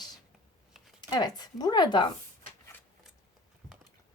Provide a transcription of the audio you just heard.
Evet, burada.